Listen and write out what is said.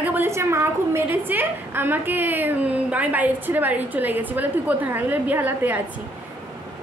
আগে বলেছে মা খুব মেরেছে আমাকে, আমি বাইরে ছেড়ে বাড়ি চলে গেছি। বলে তুই কোথায়? আমি বলে বেহালাতে আছি।